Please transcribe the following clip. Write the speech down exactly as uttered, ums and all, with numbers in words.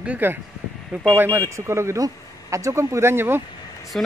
Gika rupa bai ma riksu kolo gidu ajokom pudan yebo.